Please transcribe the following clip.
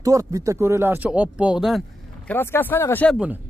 4 bitta ko'ringlarchi, oppoqdan. Kraskasi qanaqa shab buni?